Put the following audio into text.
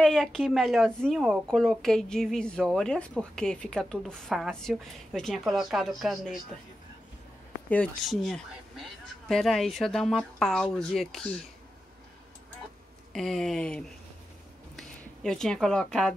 E aqui melhorzinho, ó, coloquei divisórias, porque fica tudo fácil. Eu tinha colocado caneta. Eu tinha... Peraí, deixa eu dar uma pausa aqui. Eu tinha colocado.